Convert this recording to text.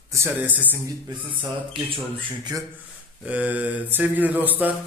Dışarıya sesim gitmesin. Saat geç oldu çünkü. Sevgili dostlar.